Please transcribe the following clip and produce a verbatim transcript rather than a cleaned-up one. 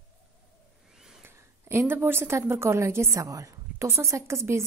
Endi bo'lsa tadbirkorlarga savol. To'qson sakkiz.